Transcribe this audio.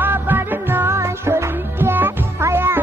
আবার নয় শরীরটা।